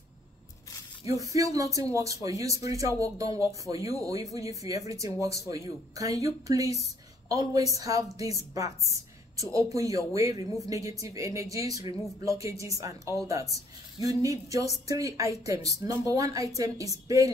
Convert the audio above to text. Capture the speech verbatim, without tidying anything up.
You feel nothing works for you, spiritual work don't work for you, or even if you, everything works for you. Can you please always have these baths to open your way, remove negative energies, remove blockages and all that? You need just three items. Number one item is bay.